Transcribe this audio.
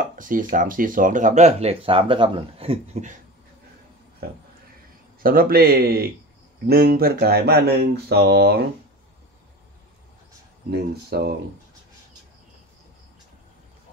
43 42 นะครับเด้อ เลข 3 นะครับนั่น ครับ สำหรับเลข 1 เพิ่นก็ให้มา 12 12